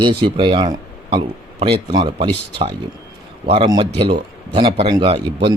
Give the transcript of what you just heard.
విదేశీ ప్రయాణాలు ప్రయత్నాలు ఫలిస్తాయి. వారం మధ్యలో ధనపరంగా ఇబ్బందులు.